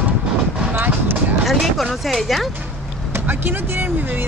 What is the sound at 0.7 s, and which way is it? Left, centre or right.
Vehicle, right.